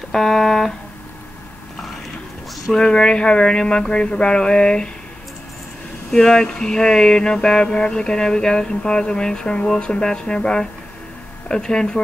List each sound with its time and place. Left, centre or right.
0.1 s music: centre
2.7 s speech: centre
6.1 s speech: centre